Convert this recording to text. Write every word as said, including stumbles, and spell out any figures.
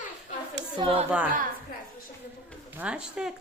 Слова. Бачите, як